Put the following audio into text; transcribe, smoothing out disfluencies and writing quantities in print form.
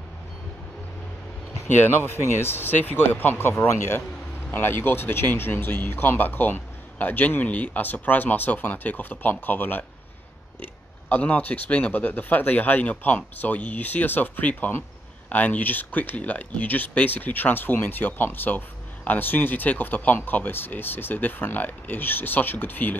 Yeah, another thing is, say if you got your pump cover on, yeah, and like you go to the change rooms or you come back home, like genuinely, I surprise myself when I take off the pump cover. Like, I don't know how to explain it, but the fact that you're hiding your pump, so you see yourself pre-pump, and you just quickly, like, you just basically transform into your pump self. And as soon as you take off the pump cover, it's a different, like, it's such a good feeling.